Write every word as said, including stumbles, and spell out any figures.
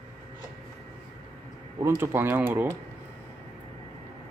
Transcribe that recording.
오른쪽 방향으로.